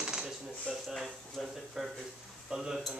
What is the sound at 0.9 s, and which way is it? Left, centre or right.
Speech, centre.